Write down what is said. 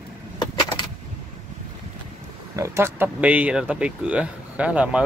Nội thất tắp bi, đây là tắp bi cửa khá là mới.